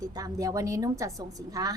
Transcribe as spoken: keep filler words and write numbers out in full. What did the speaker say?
ติดตามเดี๋ยววันนี้นุ่มจัดส่งสินค้า